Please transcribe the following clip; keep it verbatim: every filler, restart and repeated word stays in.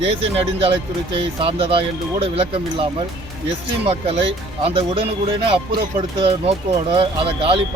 தேசிய நெடுஞ்சாலைத்துறையை சார்ந்ததா என்று கூட விளக்கம் இல்லாமல் எஸ்டி மக்களை அந்த உடனுக்குடனே அப்புறப்படுத்த நோக்கோடு அதை காலி.